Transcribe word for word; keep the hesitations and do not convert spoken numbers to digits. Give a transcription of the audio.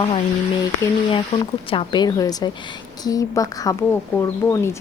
হয়নি। মেয়েকে নিয়ে এখন খুব চাপের হয়ে যায়, কী বা খাবো করবো নিজে।